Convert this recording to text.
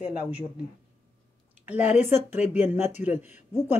Là aujourd'hui. La recette très bien naturelle. Vous connaissez.